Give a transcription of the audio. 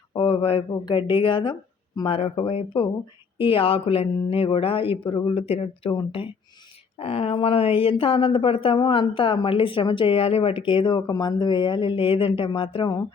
ఓవైపు గడ్డి గాదం, మరొక వైపు ఈ ఆకులన్నీ కూడా ఈ పురుగులు తిరుగుతూ ఉంటాయి. మనం ఎంత ఆనందపడతామో అంత మళ్ళీ శ్రమ చేయాలి, వాటికి ఏదో ఒక మందు వేయాలి. లేదంటే మాత్రం.